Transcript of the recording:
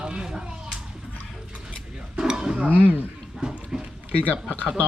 กินกับผักคาตอ